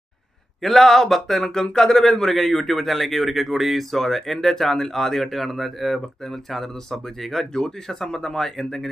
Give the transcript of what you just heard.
എല്ലാ ഭക്തർക്കും കതിർവേൽ മുരുകൻ യൂട്യൂബ് ചാനലിലേക്ക് ഒരിക്കൽ കൂടി സ്വാഗതം. എന്റെ ചാനൽ ആദ്യമായിട്ട് കാണുന്ന ഭക്തങ്ങൾ ചാനൽ ഒന്ന് സബ് ചെയ്യുക. ജ്യോതിഷ സംബന്ധമായ എന്തെങ്കിലും